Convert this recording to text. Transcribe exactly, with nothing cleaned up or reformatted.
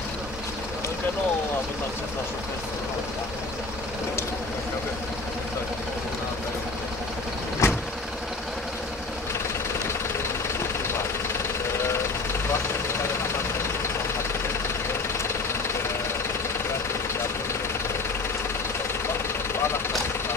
Încă nu au avut acces la șofer.